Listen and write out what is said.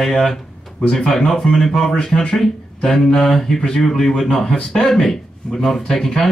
I was in fact not from an impoverished country, then he presumably would not have spared me, would not have taken